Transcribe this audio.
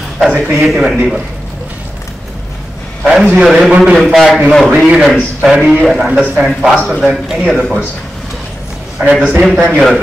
As a creative endeavor. Times you are able to, in fact, read and study and understand faster than any other person. And at the same time, you are a